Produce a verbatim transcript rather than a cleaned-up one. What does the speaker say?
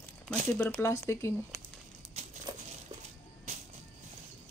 Masih berplastik ini.